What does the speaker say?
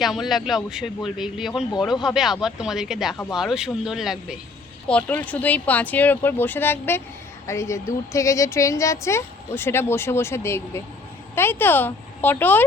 কেমন লাগলো অবশ্যই বলবে। এগুলো যখন বড় হবে আবার তোমাদেরকে দেখাবো, আরও সুন্দর লাগবে। পটল শুধু এই পাঁচিলের ওপর বসে থাকবে, আর এই যে দূর থেকে যে ট্রেন যাচ্ছে ও সেটা বসে বসে দেখবে, তাই তো পটল?